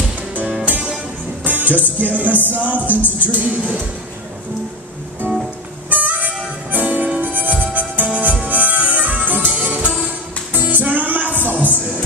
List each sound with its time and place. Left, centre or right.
0.3 s music: right
5.2 s music: right